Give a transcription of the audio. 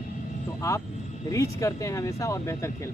तो आप रीच करते हैं हमेशा और बेहतर खेल।